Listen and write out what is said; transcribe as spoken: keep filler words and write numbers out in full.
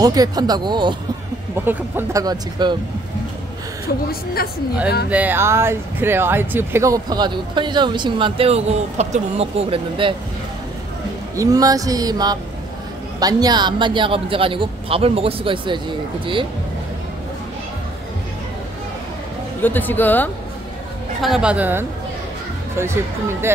먹을 게 판다고. 먹을 게 판다고 지금. 조금 신났습니다. 아, 네, 아, 그래요. 아, 지금 배가 고파가지고 편의점 음식만 때우고 밥도 못 먹고 그랬는데 입맛이 막 맞냐 안 맞냐가 문제가 아니고 밥을 먹을 수가 있어야지, 그지? 이것도 지금 상을 받은 전시품인데.